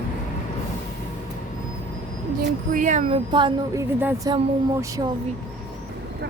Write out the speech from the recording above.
Dziękujemy panu Ignacemu Mosiowi.